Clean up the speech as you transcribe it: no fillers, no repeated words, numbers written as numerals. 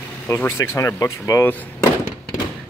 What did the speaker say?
Those were 600 bucks for both.